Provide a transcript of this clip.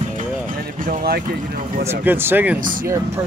Yeah. And if you don't like it, you know, whatever. Some good singing. You're a